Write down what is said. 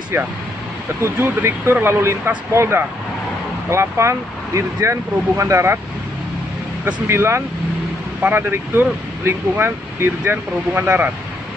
Ketujuh, Direktur Lalu Lintas Polda. Kedelapan, Dirjen Perhubungan Darat. Kesembilan, para Direktur Lingkungan Dirjen Perhubungan Darat.